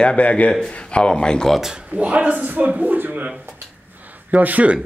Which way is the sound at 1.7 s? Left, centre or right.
Centre.